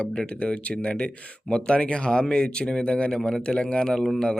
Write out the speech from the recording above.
Update అయితే వచ్చిందండి. మొత్తానికి హామీ ఇచ్చిన విధంగానే మన తెలంగాణలో ఉన్న.